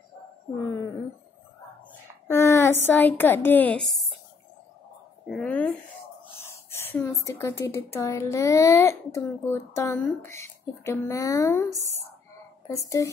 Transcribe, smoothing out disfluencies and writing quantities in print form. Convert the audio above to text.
Ah, so I got this. Must go to the toilet. Tunggu Tom with the mouse. Lepas tu.